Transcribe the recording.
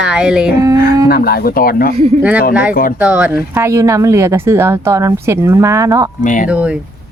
ายเลย น้ำหลายกว่าตอนเนาะ น้ำลาย ตอน ถ้าอยู่น้ำมันเหลือก็ซื้อเอาตอนมันเส้นมันมาเนาะ แม่น โดย